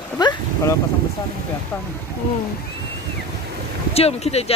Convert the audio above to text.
Apa? Kalau pasang besar ni sampai atas ni. Jom kita.